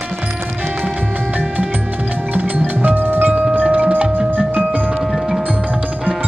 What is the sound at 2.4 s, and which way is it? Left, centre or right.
Tubular bells, right.